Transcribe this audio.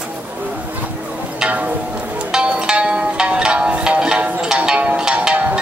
(no speech)